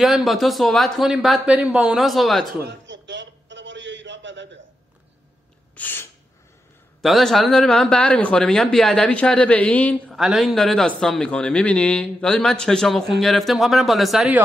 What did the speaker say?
بیایم با تو صحبت کنیم، بعد بریم با اونا صحبت کنیم. داداش الان داره به من بر می‌خوره، می‌گم بی‌ادبی کرده به این، الان این داره داستان می‌کنه. می‌بینی داداش من چشامو خون گرفته، می‌خوام برم بالا سری.